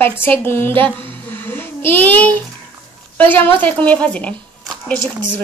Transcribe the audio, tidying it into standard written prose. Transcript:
Parte segunda. E eu já mostrei como ia fazer, né? Deixa eu.